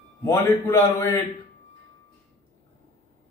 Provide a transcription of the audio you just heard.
Molecular weight.